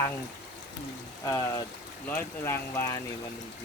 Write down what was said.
ง 100 ตารางวานี่มัน